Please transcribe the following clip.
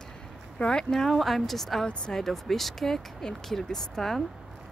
Right now I'm just outside of Bishkek in Kyrgyzstan.